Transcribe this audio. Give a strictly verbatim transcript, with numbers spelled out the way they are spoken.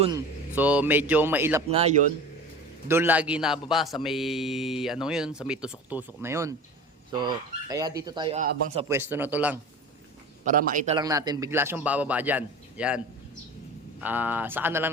So medyo mailap nga yun. Doon lagi nababa sa may ano yun, sa may tusok-tusok na yun. So kaya dito tayo aabang sa pwesto na to lang. Para makita lang natin bigla siyang bababa dyan. Yan. Ah, saan na lang.